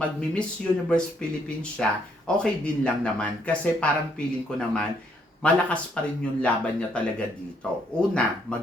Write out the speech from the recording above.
Magmi-Miss Universe Philippines siya, okay din lang naman kasi parang feeling ko naman malakas pa rin yung laban niya talaga dito. Una,